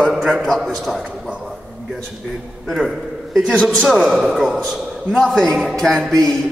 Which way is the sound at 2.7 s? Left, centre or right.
Centre.